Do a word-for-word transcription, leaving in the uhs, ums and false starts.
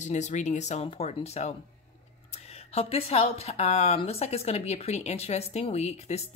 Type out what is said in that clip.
This reading is so important. So hope this helped. Um, looks like it's gonna be a pretty interesting week. This